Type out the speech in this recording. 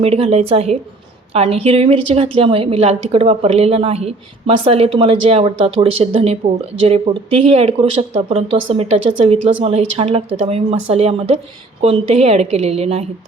मीठ घालायचं आहे आणि हिरवी मिरची घातल्यामुळे मी लाल तिखट वापरलेलं नाही. मसाले तुम्हाला जे आवडतात, थोडेसे धणेपूड, जिरेपूड तेही ॲड करू शकता, परंतु असं मिठाच्या चवीतलंच मला हे छान लागतं, त्यामुळे मी मसाले यामध्ये कोणतेही ॲड केलेले नाहीत.